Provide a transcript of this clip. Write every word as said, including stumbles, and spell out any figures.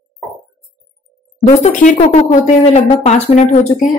दोस्तों, खीर को कुक होते हुए लगभग पांच मिनट हो चुके हैं।